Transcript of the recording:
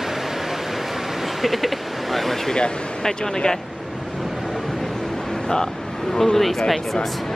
Right, where should we go? Where do you want to go? Oh, all these places.